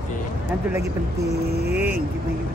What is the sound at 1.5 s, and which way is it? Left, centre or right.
Speech, right.